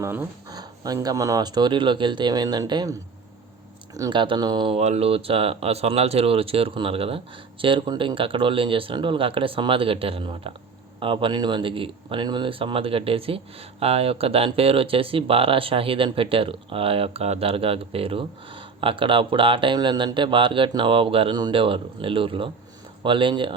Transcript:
ఇంకా మనం ఆ స్టోరీలోకి వెళ్తే ఏమైందంటే, ఇంకా అతను వాళ్ళు ఆ స్వర్ణాల చెరువు చేరుకున్నారు కదా. చేరుకుంటే ఇంకా అక్కడ వాళ్ళు ఏం చేస్తారంటే వాళ్ళకి అక్కడే సమాధి కట్టారనమాట. ఆ 12 మందికి సమాధి కట్టేసి ఆ యొక్క దాని పేరు వచ్చేసి బారా షహీద్ అని పెట్టారు ఆ యొక్క దర్గాకి పేరు. అక్కడ అప్పుడు ఆ టైంలో ఏంటంటే బార్గట్ నవాబు గారు అని ఉండేవారు నెల్లూరులో. వాళ్ళు ఏం.